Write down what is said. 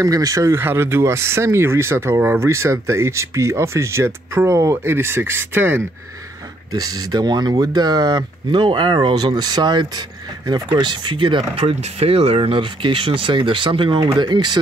I'm going to show you how to do a semi-reset or a reset the HP OfficeJet Pro 8610. This is the one with the no arrows on the side. And of course, if you get a print failure notification saying there's something wrong with the ink